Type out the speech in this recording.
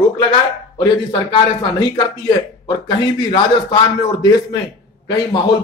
रोक लगाए। और यदि सरकार ऐसा नहीं करती है और कहीं भी राजस्थान में और देश में कहीं माहौल।